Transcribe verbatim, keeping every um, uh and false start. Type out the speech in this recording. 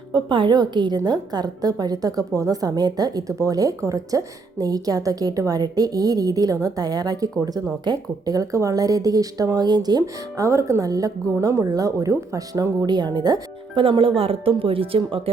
അപ്പോൾ പഴമൊക്കെ ഇരുന്ന് കറുത്ത് പഴുത്തൊക്കെ പോകുന്ന സമയത്ത് ഇതുപോലെ കുറച്ച് നെയ്ക്കകത്തൊക്കെ ഇട്ട് വരട്ടി ഈ രീതിയിലൊന്ന് തയ്യാറാക്കി കൊടുത്ത് നോക്കേ. കുട്ടികൾക്ക് വളരെയധികം ഇഷ്ടമാവുകയും ചെയ്യും. അവർക്ക് നല്ല ഗുണമുള്ള ഒരു ഭക്ഷണം കൂടിയാണിത്. അപ്പോൾ നമ്മൾ വറുത്തും പൊരിച്ചും ഒക്കെ.